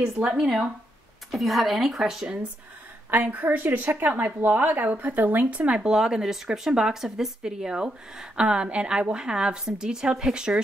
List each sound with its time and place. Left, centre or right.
0.4 s speech: centre
1.3 s speech: centre
3.1 s a woman's voice: right
5.6 s speech: centre